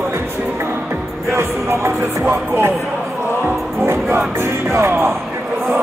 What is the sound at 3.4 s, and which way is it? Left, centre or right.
Music, right.